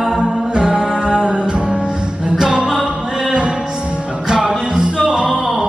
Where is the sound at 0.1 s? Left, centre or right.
Right.